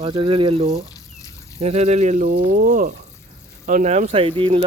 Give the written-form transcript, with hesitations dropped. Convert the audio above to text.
เราจะได้เรียนรู้ เธอได้เรียนรู้ เอาน้ำใส่ดิน